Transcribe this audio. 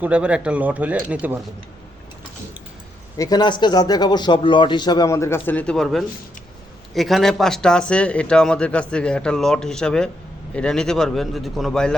Screwdriver একটা লট হলে নিতে পারবেন। এখানে আজকে যা দেখাবো সব লট হিসাবে আমাদের কাছে নিতে পারবেন। এখানে পাঁচটা আছে, এটা আমাদের কাছ থেকে একটা লট হিসাবে এটা নিতে পারবেন যদি কোনো বাই।